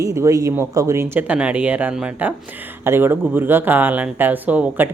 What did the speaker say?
ఇదిగో ఈ మొక్క గురించే తను అడిగారు అనమాట. అది కూడా గుబురుగా కావాలంట. సో ఒకటి.